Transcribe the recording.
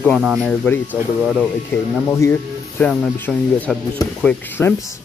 What's going on, everybody? It's Eldorado, aka Memo here. Today I'm going to be showing you guys how to do some quick shrimps.